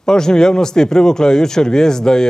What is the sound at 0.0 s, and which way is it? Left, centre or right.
Speech, left.